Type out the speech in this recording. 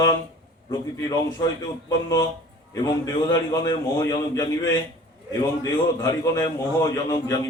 প্রকৃতির অংশ হইতে উৎপন্ন এবং দেহধারীগণের মোহজনক জানিবে, এবং দেহধারীগণের মোহজনক জানিবে।